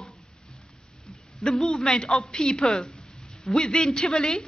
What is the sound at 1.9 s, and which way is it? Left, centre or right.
A man's voice, left.